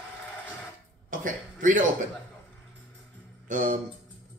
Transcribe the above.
Okay, 3 to open.